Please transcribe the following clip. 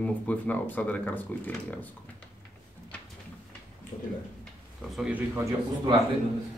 Wpływ na obsadę lekarską i pielęgniarską. To tyle. To są, jeżeli chodzi o postulaty.